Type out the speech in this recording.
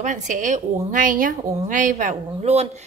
Các bạn sẽ uống ngay nhá, uống ngay và uống luôn.